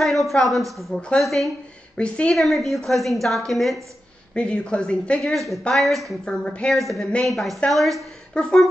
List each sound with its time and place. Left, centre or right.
0.0 s a woman's voice: centre
2.0 s speech: centre
2.3 s a woman's voice: centre
4.3 s speech: centre
5.2 s a woman's voice: centre
6.2 s speech: centre
6.7 s a woman's voice: centre
8.3 s speech: centre